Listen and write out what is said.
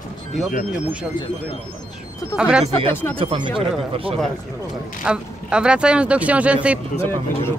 I obym nie musiał ich podejmować. Co to za ostateczna Co pan będzie robił w Warszawie? Poważnie, poważnie. A wracając do książęcej Co pan będzie robił?